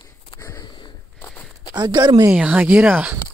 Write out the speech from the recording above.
अगर मैं यहाँ गिरा।